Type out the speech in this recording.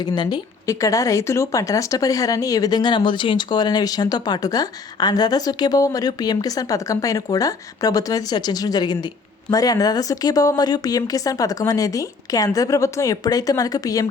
జరిగిందండి. ఇక్కడ రైతులు పంట నష్ట పరిహారాన్ని ఏ విధంగా నమోదు చేయించుకోవాలనే విషయంతో పాటుగా అన్నదాత సుఖీభవ మరియు పీఎం కిసాన్ పథకం పైన కూడా ప్రభుత్వం అయితే చర్చించడం జరిగింది. మరి అన్నదాత సుఖీభవ మరియు పీఎం కిసాన్ పథకం అనేది కేంద్ర ప్రభుత్వం ఎప్పుడైతే మనకు పీఎం